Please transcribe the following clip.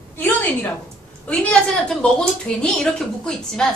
이런 의미라고. 의미 자체는 좀 먹어도 되니? 이렇게 묻고 있지만.